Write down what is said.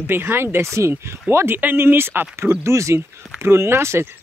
Behind the scene, what the enemies are producing, pronouncing.